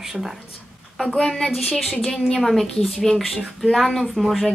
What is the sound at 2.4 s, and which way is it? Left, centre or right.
Speech, centre.